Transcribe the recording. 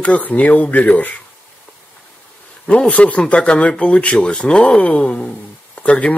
Не уберешь. Ну, собственно, так оно и получилось. Но, как